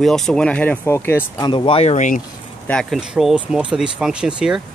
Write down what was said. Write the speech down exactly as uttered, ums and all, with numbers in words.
We also went ahead and focused on the wiring that controls most of these functions here.